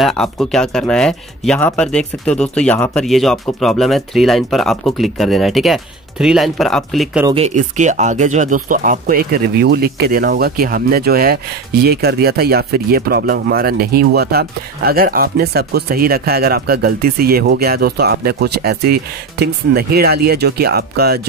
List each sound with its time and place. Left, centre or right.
0.0 s speech: centre
7.2 s speech: right